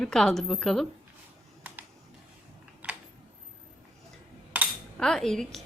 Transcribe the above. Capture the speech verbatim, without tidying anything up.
Bir kaldır bakalım. Aa, erik.